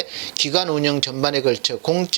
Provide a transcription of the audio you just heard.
기관 운영 전반에 걸쳐 공적